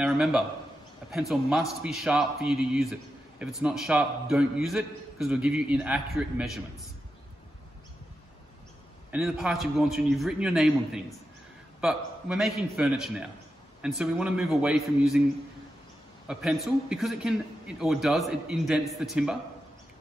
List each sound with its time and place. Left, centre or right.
0.0 s a man's voice: centre
9.1 s a man's voice: centre
16.3 s a man's voice: centre